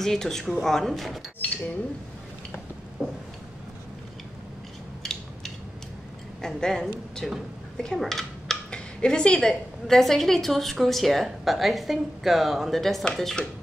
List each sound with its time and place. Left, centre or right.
0.0 s speech: centre
3.0 s a sound: centre
5.0 s mechanisms: centre
6.4 s a child's voice: centre